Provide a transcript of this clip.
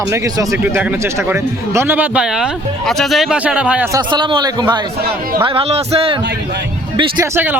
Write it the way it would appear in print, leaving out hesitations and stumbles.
সামনে কিছু আছে, একটু দেখানোর চেষ্টা করে। ধন্যবাদ ভাই। হ্যাঁ, আচ্ছা, যে এই পাশে একটা ভাই আছে। আসসালামু আলাইকুম ভাই। ভাই ভালো আছেন? বৃষ্টি আসে গেল।